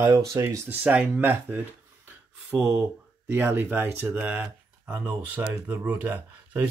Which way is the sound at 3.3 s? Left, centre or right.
Right.